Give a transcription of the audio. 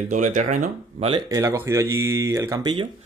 doble terreno, ¿vale? Él ha cogido allí el campillo.